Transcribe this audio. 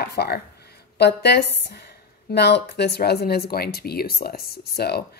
Far. But this milk, this resin is going to be useless. So